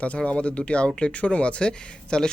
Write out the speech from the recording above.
তাছাড়া আমাদের দুটি আউটলেট শোরুম আছে, তাহলে।